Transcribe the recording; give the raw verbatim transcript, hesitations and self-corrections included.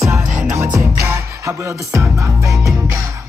And I'ma take pride, I will decide my fate and I.